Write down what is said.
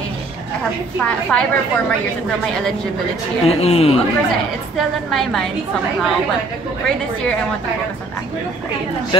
I have 5 or 4 more years until my eligibility ends. So of course, it's still in my mind somehow, but for this year, I want to focus on acting.